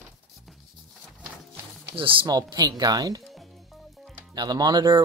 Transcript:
There's a small paint guide. Now the monitor